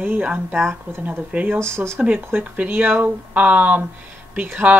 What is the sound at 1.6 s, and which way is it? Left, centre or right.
Speech, right.